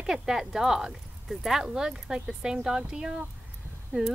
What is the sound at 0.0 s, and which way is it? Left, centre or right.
A child's voice, centre.